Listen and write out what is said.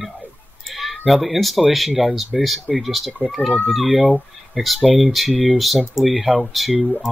Guide. Now, the installation guide is basically just a quick little video explaining to you simply how to